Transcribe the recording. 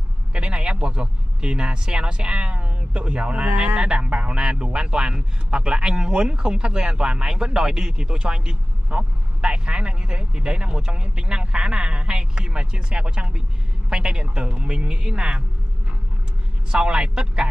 Cái đấy là ép buộc rồi thì là xe nó sẽ tự hiểu là anh đã đảm bảo là đủ an toàn, hoặc là anh muốn không thắt dây an toàn mà anh vẫn đòi đi thì tôi cho anh đi. Đó, đại khái là như thế. Thì đấy là một trong những tính năng khá là hay khi mà trên xe có trang bị phanh tay điện tử. Mình nghĩ là sau này tất cả.